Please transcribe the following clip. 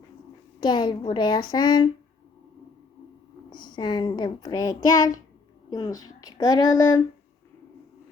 Gel buraya sen. Sen de buraya gel. Yunus'u çıkaralım.